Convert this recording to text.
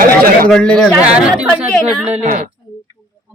घडलेले आहेत. 4 दिवसात घडलेले आहेत.